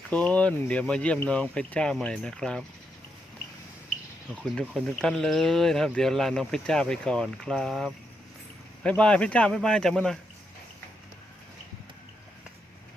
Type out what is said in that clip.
คนเดี๋ยวมาเยี่ยมน้องเพชรจ้าใหม่นะครับ ขอบคุณทุกคนทุกท่านเลยนะครับ เดี๋ยวลาน้องเพชรจ้าไปก่อนครับ บ๊ายบายเพชรจ้าบ๊ายบายจับมือหน่อย